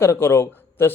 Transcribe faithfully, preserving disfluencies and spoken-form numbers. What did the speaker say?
कर्करोग.